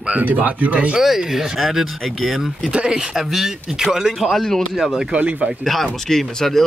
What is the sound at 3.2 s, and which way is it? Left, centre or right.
Speech, centre.